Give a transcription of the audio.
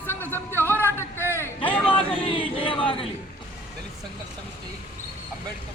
ಸಂಘ ಸಮಿತಿಯ ಹೋರಾಟಕ್ಕೆ ಜಯವಾಗಲಿ, ಜಯವಾಗಲಿ. ದಲಿತ ಸಂಘರ್ಷ ಸಮಿತಿ ಅಂಬೇಡ್ಕರ್.